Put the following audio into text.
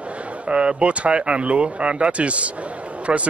both high and low, and that is President.